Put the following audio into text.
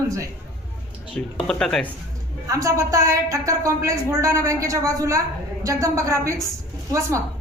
जाईल. पत्ता काय? आमचा पत्ता आहे ठक्कर कॉम्प्लेक्स, बुलढाणा बँकेच्या बाजूला, जगदंबा ग्राफिक्स, वसमत.